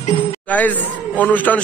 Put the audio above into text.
Guys, অনুষ্ঠান।